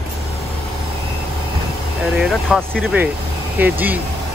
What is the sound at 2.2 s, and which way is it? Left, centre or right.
Speech, centre.